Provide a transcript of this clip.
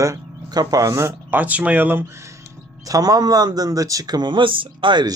Kapağını açmayalım. Tamamlandığında çıkımımız ayrıca.